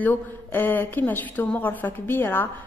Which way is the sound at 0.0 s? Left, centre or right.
Left.